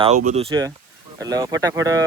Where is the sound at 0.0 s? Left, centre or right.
Right.